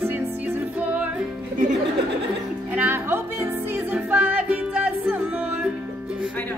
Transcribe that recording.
In season 4. And I hope in season 5 he does some more. I know.